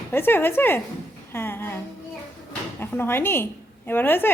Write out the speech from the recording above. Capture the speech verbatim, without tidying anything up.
হয়েছে হয়েছে, হ্যাঁ হ্যাঁ, এখনো হয়নি, এবার হয়েছে।